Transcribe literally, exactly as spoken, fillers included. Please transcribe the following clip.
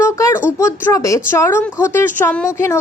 পোকার উপদ্রবে চরম ক্ষতির সম্মুখীন।